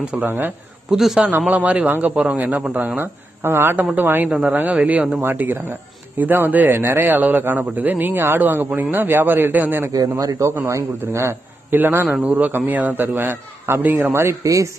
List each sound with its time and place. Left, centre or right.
0.0 s speech: right
0.9 s a man's voice: centre
1.5 s speech: right
3.0 s a man's voice: right
9.9 s a man's voice: right
10.7 s a man's voice: right
11.7 s speech: right
14.1 s a man's voice: right